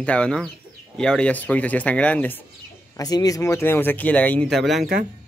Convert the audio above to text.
¿No? Y ahora ya sus pollitos ya están grandes. Asimismo tenemos aquí la gallinita blanca.